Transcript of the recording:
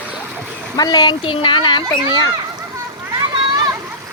มันแรงจริงนะน้ำตรงเนี้ย